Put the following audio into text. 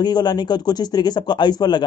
को लाने का कुछ इस तरीके से आपका आइस पर लगा।